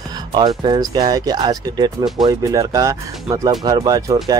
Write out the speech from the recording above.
और फ्रेंड्स क्या है कि आज के डेट में कोई भी लड़का मतलब घर बार छोड़ के।